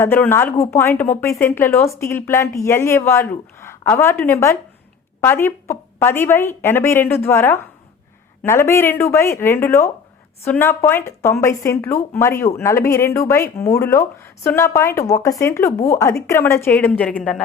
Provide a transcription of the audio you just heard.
సదరు 4.30 సెంట్లలో steel plant LA వారు award number 10/82 ద్వారా 42/2లో 0.90 సెంట్లు మరియు 42/3లో 0.1 సెంట్లు భూ అతిక్రమణ చేయడం జరిగిందన్నారు.